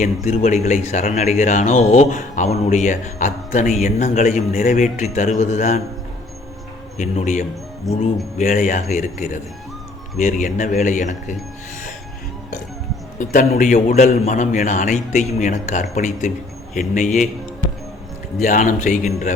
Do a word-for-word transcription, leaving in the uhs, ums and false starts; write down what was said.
என் திருவடிகளை சரணடைகிறானோ அவனுடைய அத்தனை எண்ணங்களையும் நிறைவேற்றி தருவதுதான் என்னுடைய முழு வேலையாக இருக்கிறது. வேறு என்ன வேலை எனக்கு? தன்னுடைய உடல், மனம் என அனைத்தையும் எனக்கு அர்ப்பணித்து என்னையே தியானம் செய்கின்ற.